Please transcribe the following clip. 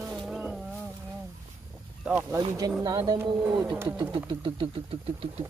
តោះឥឡូវយើងចេញដំណើរទៅមួយទឹកទឹកទឹកទឹកទឹកទឹកទឹកទឹកទឹកទឹកទឹក។